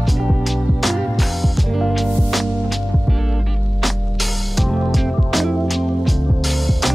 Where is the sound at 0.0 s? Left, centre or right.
Centre.